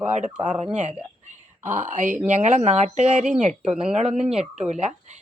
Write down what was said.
ഒരുപാട് പറഞ്ഞുതരാം. ഞങ്ങളെ നാട്ടുകാർ ഞെട്ടും, നിങ്ങളൊന്നും ഞെട്ടൂല.